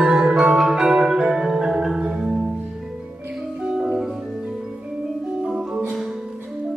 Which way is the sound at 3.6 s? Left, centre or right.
Centre.